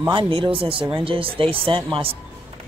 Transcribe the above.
My needles and syringes, they sent my.